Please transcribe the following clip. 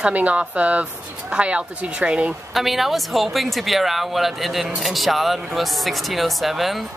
Coming off of high altitude training? I mean, I was hoping to be around what I did in Charlotte, which was 16:07.